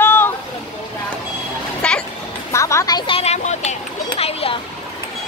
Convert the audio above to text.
Bỏ tay xe ra thôi kìa, trúng tay bây giờ.